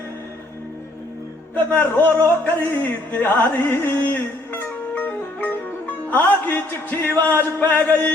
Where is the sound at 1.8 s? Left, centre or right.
Left.